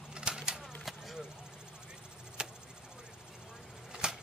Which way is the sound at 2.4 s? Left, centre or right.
Right.